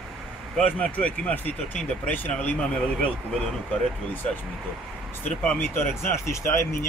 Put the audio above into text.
Kaže me čovjek, imaš ti to čim da prećeram, veli imam ja, veli veliku, veli onu karetu, veli sad će mi to. Strpa mi to, rek, znaš ti šta je mi.